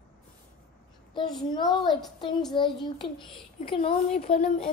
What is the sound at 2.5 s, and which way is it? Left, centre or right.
Child singing, centre.